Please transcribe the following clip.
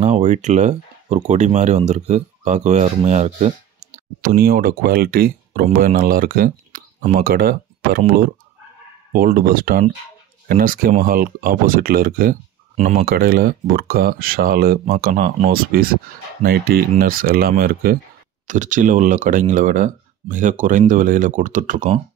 ஒயிட்டில் ஒரு கொடி மாதிரி வந்திருக்கு. பார்க்கவே அருமையாக இருக்குது. துணியோட குவாலிட்டி ரொம்ப நல்லாயிருக்கு. நம்ம கடை Perambalur old bus stand NSK Mahal ஆப்போசிட்டில் இருக்குது. நம்ம கடையில் burqa, Shalu, மக்கனா, nose piece, nightie, inners எல்லாமே இருக்குது. திருச்சியில் உள்ள கடைங்களை விட மிக குறைந்த விலையில் கொடுத்துட்ருக்கோம்.